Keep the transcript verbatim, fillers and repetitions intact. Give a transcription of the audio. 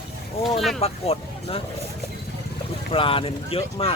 โอ้นั่นปลากดนะ คือปลาเนี่ยมันเยอะมาก